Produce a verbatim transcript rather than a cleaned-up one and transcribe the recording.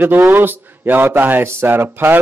दोस्त, यह होता है सरफर।